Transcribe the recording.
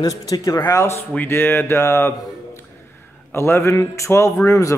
In this particular house, we did 11, 12 rooms of